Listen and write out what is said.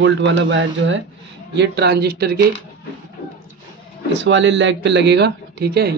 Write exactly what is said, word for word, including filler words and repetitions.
Volt वाला wire जो है ये ट्रांजिस्टर के इस वाले लेग पे लगेगा, ठीक है।